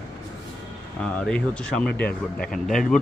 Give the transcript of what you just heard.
আর এই হচ্ছে সামনের ড্যাশবোর্ড। দেখেন ড্যাশবোর্ড।